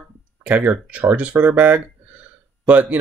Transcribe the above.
Caviar charges for their bag. But, you